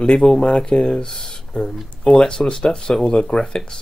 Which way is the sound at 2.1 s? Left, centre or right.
Centre.